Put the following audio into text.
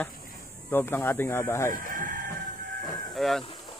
Loob ng ating bahay. Ayan.